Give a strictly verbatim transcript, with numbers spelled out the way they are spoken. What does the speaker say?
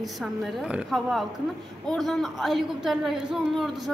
İnsanları, Aynen. hava halkını. Oradan helikopterler gelsin, onlar orada.